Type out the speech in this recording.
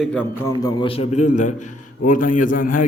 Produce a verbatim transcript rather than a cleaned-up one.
Telegram kanalından ulaşabilirler. Oradan yazan her